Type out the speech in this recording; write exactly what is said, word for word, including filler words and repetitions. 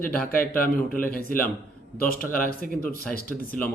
যে ঢাকায় একটা আমি হোটেলে খাইছিলাম, দশ টাকা রাখছে, কিন্তু সাইজটা দিছিল।